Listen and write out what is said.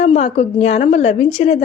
మాకు జ్ఞానము లభించిన.